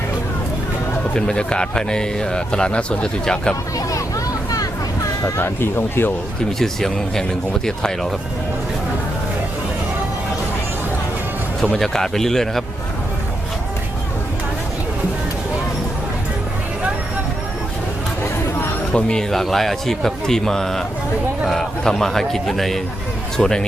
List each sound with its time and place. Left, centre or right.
1.1 s speech: centre
5.4 s speech: left
6.6 s speech: centre
11.6 s speech: centre
18.9 s speech: centre